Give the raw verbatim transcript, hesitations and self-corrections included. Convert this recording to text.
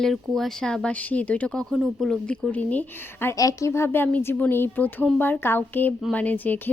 কুয়াশা বা শীত ওইটা কখনো উপলব্ধি করিনি। আর একইভাবে আমি জীবনে এই প্রথমবার কাউকে মানে যে।